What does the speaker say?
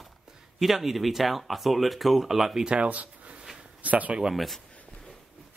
You don't need a V-tail. I thought it looked cool. I like V-tails. So that's what we went with.